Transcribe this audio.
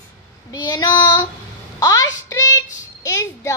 Do you know? Ostrich is the